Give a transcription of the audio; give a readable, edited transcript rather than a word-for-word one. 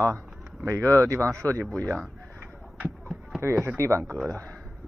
啊，每个地方设计不一样，这个也是地板革的。